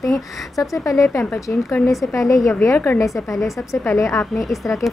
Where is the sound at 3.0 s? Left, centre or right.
Left.